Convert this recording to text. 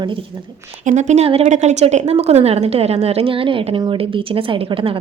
കൊണ്ടിരിക്കുന്നത്. എന്നാൽ പിന്നെ അവരവിടെ കളിച്ചോട്ടെ, നമുക്കൊന്ന് നടന്നിട്ട് വരാമെന്ന് പറഞ്ഞ് ഞാനും ഏട്ടനും കൂടി ബീച്ചിന്റെ സൈഡിൽ കൂടെ നടന്നു.